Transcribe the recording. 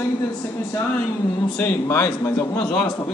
Sequenciar em, não sei mais, mas algumas horas talvez.